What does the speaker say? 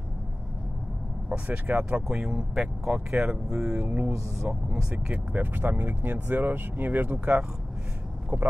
Vocês calhar trocam aí um pack qualquer de luzes ou não sei o quê, que deve custar 1500 euros, e em vez do carro comprar.